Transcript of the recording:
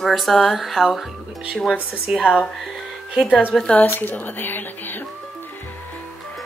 Versa, how she wants to see how he does with us. He's over there, look at him.